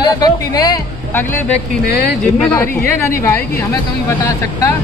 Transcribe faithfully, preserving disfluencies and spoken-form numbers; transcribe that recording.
व्यक्ति ने अगले व्यक्ति ने जिम्मेदारी ये ना निभाई कि हमें कभी बता सकता।